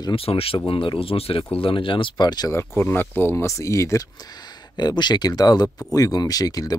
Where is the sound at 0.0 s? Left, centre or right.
Left.